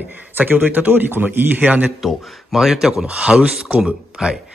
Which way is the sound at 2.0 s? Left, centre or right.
Centre.